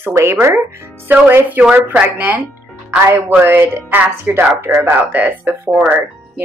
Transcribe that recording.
Labor. So if you're pregnant, I would ask your doctor about this before,